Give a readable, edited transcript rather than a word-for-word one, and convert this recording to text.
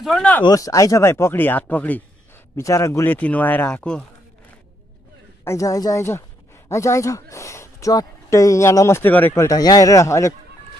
होस् आइज भाइ, पक्डी हात पक्डी। बिचरा गुलेती नुहाएर आएको। Eyes eyes eyes eyes eyes, चट्टै यहाँ नमस्ते गर एकपल्ट। यहाँ हेरेर अहिले।